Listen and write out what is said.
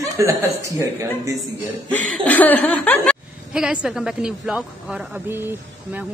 Last year क्या, this year. Hey guys, welcome back new vlog. और अभी मैं हूँ।